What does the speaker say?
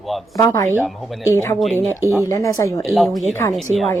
အပေါင်းပါတွေ AA ထောက်ပို့တွေနဲ့ AA လက်နက်စက်ရုံ AA ကိုရိက္ခာနဲ့ဆေးဝါးတွေ။